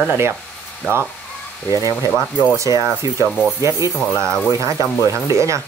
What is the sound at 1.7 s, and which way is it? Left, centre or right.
Speech, left.